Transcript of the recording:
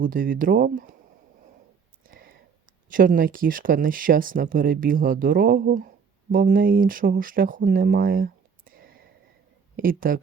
Буде відром. Чорна кішка нещасна перебігла дорогу, бо в неї іншого шляху немає. І так.